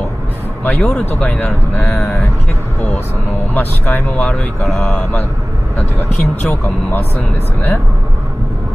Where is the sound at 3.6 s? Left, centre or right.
Left.